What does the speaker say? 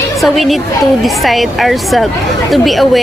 So we need to decide ourselves to be aware.